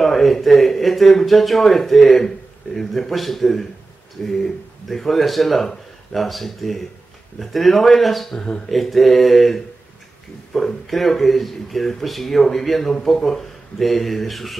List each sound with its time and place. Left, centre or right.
0.0 s speech: centre
8.4 s speech: left
8.6 s speech: centre